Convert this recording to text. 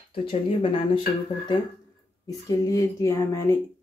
तो चलिए बनाना शुरू करते हैं। इसके लिए लिया है मैंने।